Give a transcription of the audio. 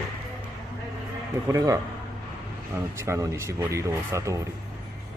で、これが地下の西堀ローサ通り。